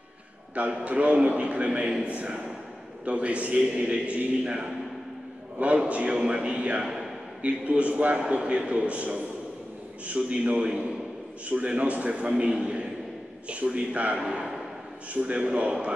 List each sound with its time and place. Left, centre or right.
0.6 s a man's voice: right
8.2 s a man's voice: right